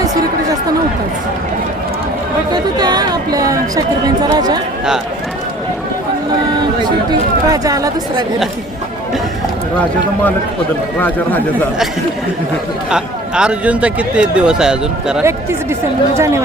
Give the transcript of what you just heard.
म्हैसूरकडे जास्त नव्हताच. डोक्यात होता आपल्या शाकीरभाईंचा राजा. पण शेवटी राजा आला दुसरा घरी. राजाचा मालक बदल, राजा राजाचा. अर्जुनचा किती दिवस आहे अजून करा? 31 डिसेंबर, जानेवारी.